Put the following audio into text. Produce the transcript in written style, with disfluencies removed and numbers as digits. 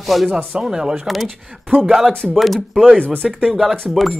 Atualização, né, logicamente, pro Galaxy Buds Plus. Você que tem o Galaxy Buds